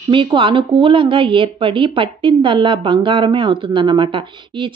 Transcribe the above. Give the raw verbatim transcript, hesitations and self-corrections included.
మీకు అనుకూలంగా ఏర్పడి పట్టిందల్లా బంగారమే అవుతుందన్నమాట. ఈ.